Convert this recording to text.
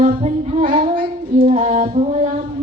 เพิ่นถามอีหล่าพอลำ